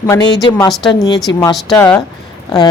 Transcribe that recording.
মানে এই যে মাছটা নিয়েছি, মাছটা।